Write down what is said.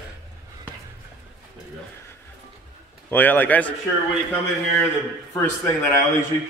There you go. Well, yeah, like guys. For sure, when you come in here, the first thing that I always